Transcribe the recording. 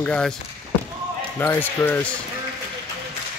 Guys. Nice, Chris.